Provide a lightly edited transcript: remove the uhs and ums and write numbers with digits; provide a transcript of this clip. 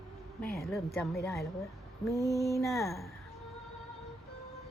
แม่เริ่มจำไม่ได้แล้วเว้ยมีนา